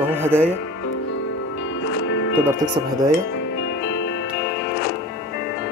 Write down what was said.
اهو هدايا، تقدر تكسب هدايا.